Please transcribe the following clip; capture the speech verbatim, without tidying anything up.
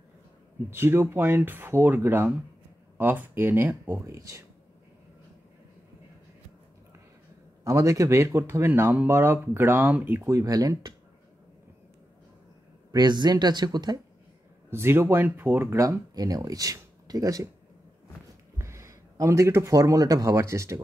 Zero point four gram of N A O H. আমাদেরকে বের করতে হবে number of gram equivalent present আছে কোথায়, zero point four gram N A O H. ঠিক আছে, আমাদেরকে একটু ফর্মুলাটা ভাবার চেষ্টা করতে।